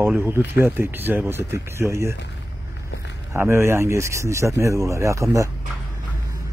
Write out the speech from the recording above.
Tog'li hududga, tekis joy bo'lsa tekis joyga. Hamma yoq yangi, eskisini ishlatmaydi bular. Yaqinda.